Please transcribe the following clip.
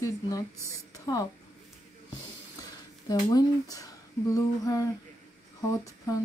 Did not stop. The wind blew her hot pan.